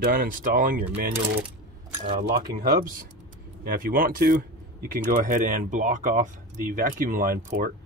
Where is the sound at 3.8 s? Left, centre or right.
Right.